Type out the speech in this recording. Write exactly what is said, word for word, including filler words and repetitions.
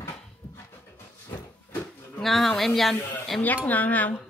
Ngon không em Danh? Em dắt ngon không?